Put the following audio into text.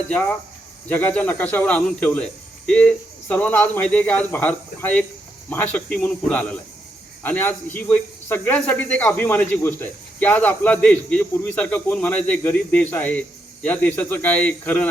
ज्या जगाच्या नकाशावर आणून ठेवलं आहे, हे सर्वांना आज माहिती आहे की आज भारत हा एक महाशक्ती म्हणून पुढे आलेला आहे. आणि आज ही एक सगळ्यांसाठीच एक अभिमानाची गोष्ट आहे की आज आपला देश, म्हणजे पूर्वीसारखं कोण म्हणायचं एक गरीब देश आहे, या देशाचं काय खरं.